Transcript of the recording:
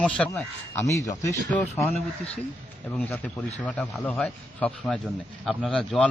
সমস্যা নয়, আমি যথেষ্ট সহানুভূতিশীল এবং যাতে পরিষেবাটা ভালো হয় সব সময়ের জন্যে। আপনারা জল।